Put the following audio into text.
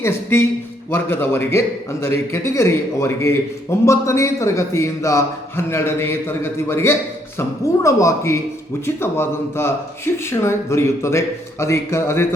ST ವರ್ಗದವರಿಗೆ, ಅಂದರೆ category ಅವರಿಗೆ 9ನೇ ತರಗತಿಯಿಂದ 12ನೇ ತರಗತಿವರೆಗೆ ಸಂಪೂರ್ಣವಾಗಿ ಉಚಿತವಾದಂಥ ಶಿಕ್ಷಣ ದೊರೆಯುತ್ತದೆ. ಅದೇ.